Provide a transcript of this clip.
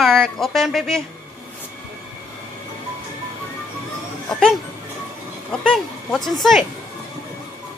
Mark, open, baby. Open. Open. What's inside?